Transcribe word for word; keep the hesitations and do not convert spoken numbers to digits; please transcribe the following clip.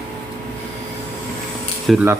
ชุดละ